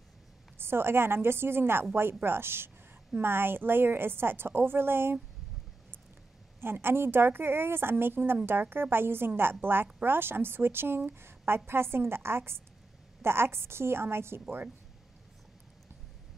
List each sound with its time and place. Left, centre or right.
0.6 s a woman's voice: right
6.6 s a woman's voice: right